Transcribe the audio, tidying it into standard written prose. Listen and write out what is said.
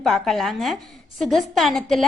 பார்க்கலாங்க. சுகஸ்தானத்துல